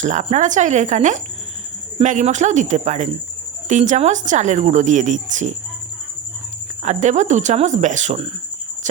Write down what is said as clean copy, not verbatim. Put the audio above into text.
আপনারা চাইলে এখানে ম্যাগি মশলাও দিতে পারেন। 3 চামচ চালের গুঁড়ো দিয়ে দিচ্ছি, আর দেবো 2 চামচ বেসন।